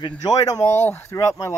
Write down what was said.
I've enjoyed them all throughout my